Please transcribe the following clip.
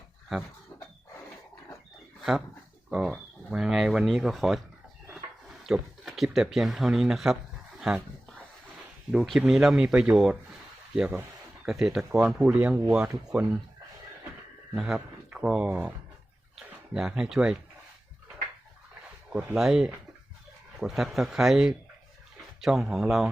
ครับ ครับก็ยังไงวันนี้ก็ขอ จบคลิปแต่เพียงเท่านี้นะครับ หาก ดูคลิปนี้แล้วมีประโยชน์เกี่ยวกับเกษตรกรผู้เลี้ยงวัวทุกคน นะครับ ก็ อยากให้ช่วย กดไลค์ กด Subscribe ช่องของเรา